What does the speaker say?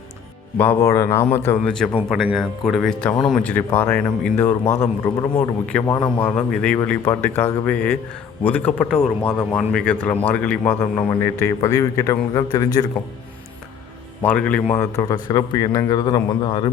பாபாவோட நாமத்தை வந்து ஜெபம் பண்ணுங்கள். கூடவே ஸ்தவன மஞ்சரி பாராயணம். இந்த ஒரு மாதம் ரொம்ப ரொம்ப ஒரு முக்கியமான மாதம். இறை வழிபாட்டுக்காகவே ஒதுக்கப்பட்ட ஒரு மாதம் ஆன்மீகத்தில் மார்கழி மாதம். நம்ம நேற்றைய பதிவு கேட்டவங்களுக்கு தான் தெரிஞ்சிருக்கும் மார்கழி மாதத்தோட சிறப்பு என்னங்கிறது நம்ம வந்து.